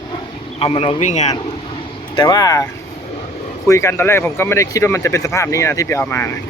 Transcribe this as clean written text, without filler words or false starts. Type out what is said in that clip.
เอามันมาวิ่งงาน แต่ว่า คุยกันตอนแรกผมก็ไม่ได้คิดว่ามันจะเป็นสภาพนี้นะที่ไปเอามานะ